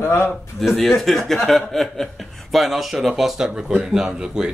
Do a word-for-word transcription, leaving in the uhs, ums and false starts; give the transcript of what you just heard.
Up. This, yeah, this guy. Fine, I'll shut up. I'll stop recording now. I'm just wait.